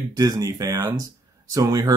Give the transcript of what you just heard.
Disney fans, so when we heard